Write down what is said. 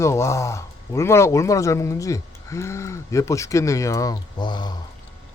와, 얼마나 잘 먹는지 예뻐 죽겠네 그냥. 와.